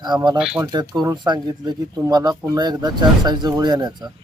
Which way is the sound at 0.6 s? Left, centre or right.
Centre.